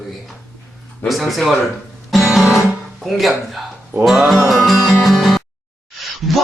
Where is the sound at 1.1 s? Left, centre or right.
Centre.